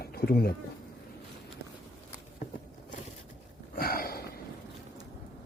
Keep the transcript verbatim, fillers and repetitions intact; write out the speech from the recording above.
토종 잡고.